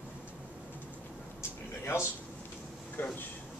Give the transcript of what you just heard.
Anything else? Coach.